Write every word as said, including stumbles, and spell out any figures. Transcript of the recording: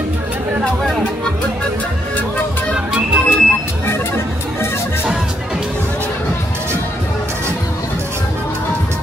Siempre la hoguera.